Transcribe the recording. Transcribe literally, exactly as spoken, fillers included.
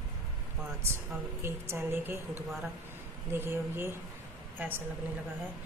पाँच। अब एक चैन लेके दोबारा देखिए अब ये ऐसा लगने लगा है।